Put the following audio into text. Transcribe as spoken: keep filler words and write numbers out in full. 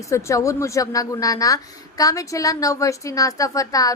એકસો ચૌદ મુજબના ગુનાના કામે છેલ્લા નવ વર્ષથી નાસતા ફરતા.